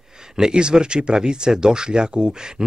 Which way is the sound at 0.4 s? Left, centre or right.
Right.